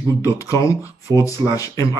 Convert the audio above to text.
facebook.com/.